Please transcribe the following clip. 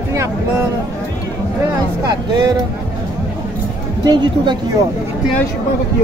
Tem a plana, tem a riscadeira, tem de tudo aqui, ó. E tem este banco aqui,